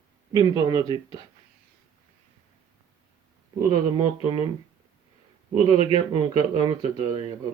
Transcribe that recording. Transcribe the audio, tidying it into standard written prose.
1000 puan ödeyip de. Burada da Motto'nun, burada da Gentman'ın kartlarını tekrardan yapabilirsiniz.